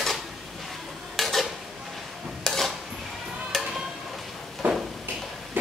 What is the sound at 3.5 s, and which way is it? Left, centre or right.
Stir, centre.